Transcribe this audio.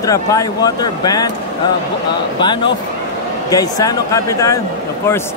Pi Water, Banoff, Gaisano Capital, of course,